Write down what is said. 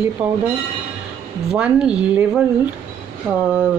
Powder, 1 leveled.